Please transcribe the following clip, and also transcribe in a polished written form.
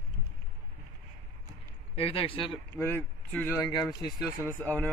Evet arkadaşlar, böyle tür videoların gelmesini istiyorsanız abone